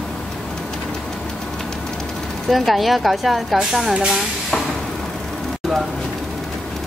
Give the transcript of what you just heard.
这种感要搞笑搞上来的吗？